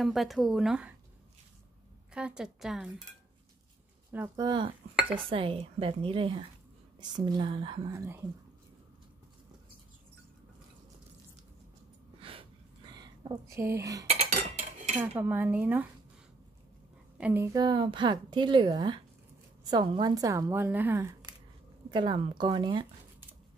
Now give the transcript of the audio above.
ำปลาทูเนาะ ค่ะจัดจาน เราก็จะใส่แบบนี้เลยค่ะบิสมิลลาฮิรเราะห์มานิรเราะฮีม โอเค ค่ะประมาณนี้เนาะ อันนี้ก็ผักที่เหลือ2 วัน 3 วันแล้วค่ะ กระหล่ำกอเนี้ย